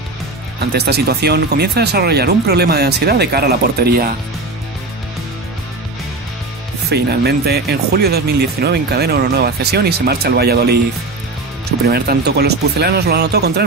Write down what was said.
Ante esta situación, comienza a desarrollar un problema de ansiedad de cara a la portería. Finalmente, en julio de 2019 encadena una nueva cesión y se marcha al Valladolid. Su primer tanto con los pucelanos lo anotó contra el